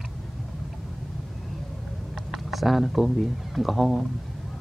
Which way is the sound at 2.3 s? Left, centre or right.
Centre.